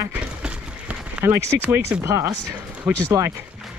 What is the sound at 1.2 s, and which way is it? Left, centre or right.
Speech, right.